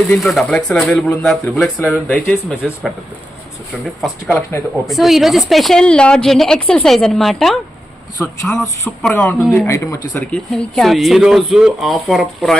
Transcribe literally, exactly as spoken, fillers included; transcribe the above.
దీంట్లో double XL available ఉందా, triple XL available, దయచేసి మెసేజ్ పెట్టద్దు. సో చూడండి, ఫస్ట్ కలెక్షన్ అయితే ఓపెన్. సో ఈ రోజు స్పెషల్ లార్జ్ అండి, ఎక్సెల్ సైజ్ అన్నమాట. సో చాలా సూపర్ గా ఉంటుంది ఐటమ్ వచ్చేసరికి. Heavy so ఈ రోజు ఆఫర్.